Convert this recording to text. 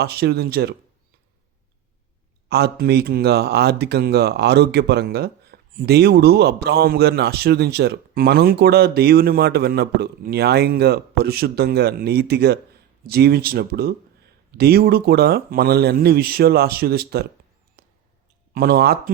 ఆశీర్వదించారు. ఆత్మీయంగా, ఆర్థికంగా, ఆరోగ్యపరంగా దేవుడు అబ్రహాము గారిని ఆశీర్వదించారు. మనం కూడా దేవుని మాట విన్నప్పుడు, న్యాయంగా, పరిశుద్ధంగా, నీతిగా జీవించినప్పుడు దేవుడు కూడా మనల్ని అన్ని విషయాల్లో ఆశీర్వదిస్తారు. మనం ఆత్మ.